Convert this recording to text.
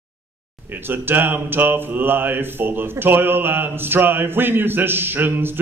It's a damn tough life, full of toil and strife. We musicians